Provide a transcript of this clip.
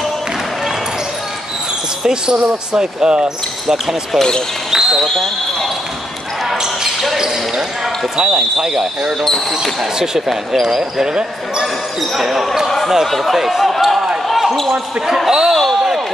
His face sort of looks like that tennis player, that Siripan. The Thailand, Thai guy. Paradorn Srichaphan. Srichaphan, yeah, right? A little bit? It's too pale. No, for the face. Who wants to kick? Oh, what a